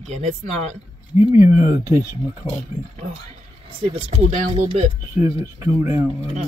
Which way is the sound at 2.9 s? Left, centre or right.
Right.